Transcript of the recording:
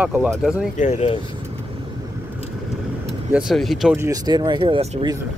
A lot, doesn't he? Yeah, he does. That's he told you to stand right here. That's the reason.